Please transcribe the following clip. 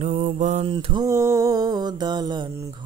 বন্ধ দালান।